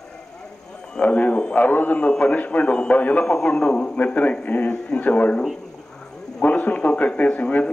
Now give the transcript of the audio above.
అది ఆ రోజుల్లో పనిష్మెంట్ ఒక ఇనప గుండు నెత్తిన ఎక్కించేవాళ్ళు, గొలుసులతో కట్టేసి వీధులు.